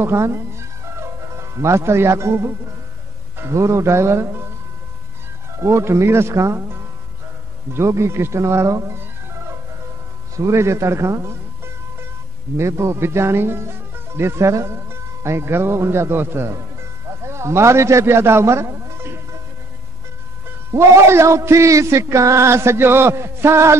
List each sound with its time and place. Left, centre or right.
0.0 s speech: right
5.6 s speech: right
10.3 s a man's voice: right
20.7 s speech: right